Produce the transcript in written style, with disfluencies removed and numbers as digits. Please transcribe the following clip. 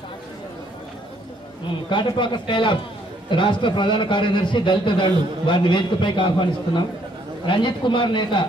కాటపాక Skylab రాష్ట్ర ప్రధాన కార్యదర్శి దళిత దండు వారిని వేదికపైకి ఆహ్వానిస్తున్నాం. రంజిత్ కుమార్ నేత.